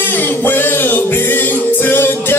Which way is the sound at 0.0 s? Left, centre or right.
Left.